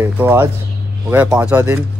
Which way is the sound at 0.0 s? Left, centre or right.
Centre.